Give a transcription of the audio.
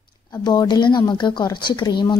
ബോർഡിൽ നമുക്ക് കുറച്ച് ക്രീം.